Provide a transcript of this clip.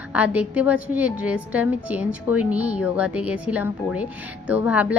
আর দেখতে পাচ্ছ যে ড্রেসটা আমি চেঞ্জ করিনি, যোগাতে গেছিলাম পরে, তো ভাবলাম।